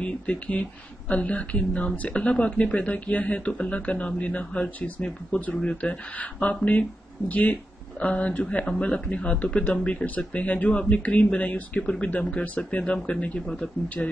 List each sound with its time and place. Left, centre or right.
0.0 s speech: left
5.6 s speech: left
14.0 s speech: centre